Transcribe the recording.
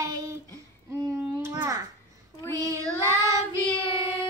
Mwah. We love you.